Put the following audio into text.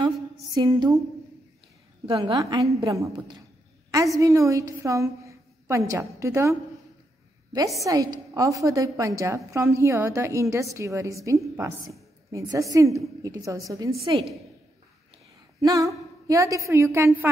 Of Sindhu, Ganga and Brahmaputra. As we know it from Punjab to the west side of the Punjab, from here the Indus River is been passing, means a Sindhu. It is also been said. Now here you can find.